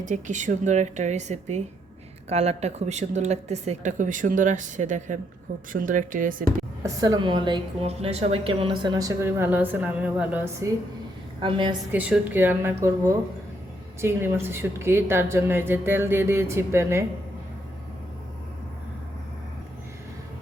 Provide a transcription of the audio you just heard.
যে কি সুন্দর একটা রেসিপি, কালারটা খুবই সুন্দর লাগতেছে, একটা খুবই সুন্দর আসছে, দেখেন খুব সুন্দর একটি রেসিপি। আসসালামু আলাইকুম, আপনারা সবাই কেমন আছেন? আশা করি ভালো আছেন, আমিও ভালো আছি। আমি আজকে শুটকি রান্না করব, চিংড়ি মাছের শুটকি। তার জন্য এই যে তেল দিয়ে দিয়েছি প্যানে।